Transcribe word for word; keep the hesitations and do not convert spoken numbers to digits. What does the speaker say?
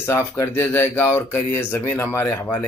साफ कर दिया जाएगा और कल ये ज़मीन हमारे हवाले।